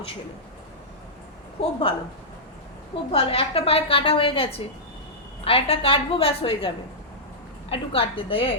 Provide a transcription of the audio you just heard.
ছেলে, খুব ভালো, খুব ভালো। একটা পায়ে কাটা হয়ে গেছে, আর একটা কাটবো, ব্যাস হয়ে যাবে। একটু কাটতে দে।